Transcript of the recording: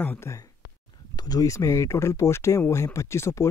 होता है। तो जो इसमें टोटल पोस्ट हैं वो हैं 2500 पोस्ट।